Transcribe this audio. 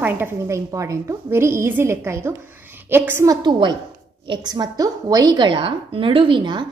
Point of ವ್ಯೂಯಿಂದ important, very easy ಲೆಕ್ಕ ಇದು. X ಮತ್ತು ವೈಗಳ ನಡುವಿನ